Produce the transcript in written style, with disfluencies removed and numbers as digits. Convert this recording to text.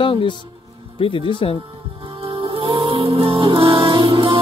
Sound is pretty decent.